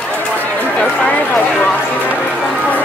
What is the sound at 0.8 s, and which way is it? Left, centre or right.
Speech, left.